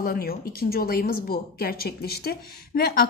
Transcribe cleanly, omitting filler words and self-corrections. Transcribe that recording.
İkinci olayımız bu gerçekleşti ve